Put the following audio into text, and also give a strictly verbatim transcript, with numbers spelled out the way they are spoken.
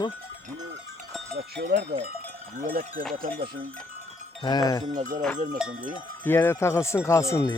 Bunu kaçıyorlar da güvelek de vatandaşın He. mahsulüne zarar vermesin diye. Bir yere takılsın kalsın diye.